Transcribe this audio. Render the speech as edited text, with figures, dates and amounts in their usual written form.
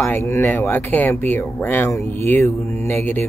Like, no, I can't be around you, negative.